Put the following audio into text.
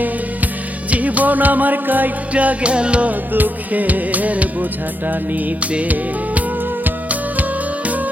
জীবন আমার কাইটা গেল দুঃখের বোঝাটা নিতে।